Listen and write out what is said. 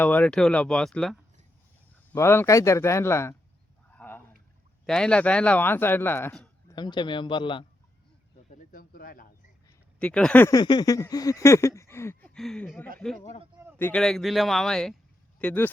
वर ठेवला बॉसला. बोला ना काहीतरी त्यांना त्यांना त्यांना वाण साईडला तुमच्या मेंबरला. तिकडे तिकडे एक दिले मामा आहे ते दुसरं.